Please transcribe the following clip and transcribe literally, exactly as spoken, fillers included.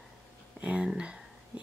And